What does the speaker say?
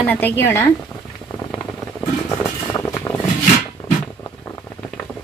ತೆಗೆಯೋಣ.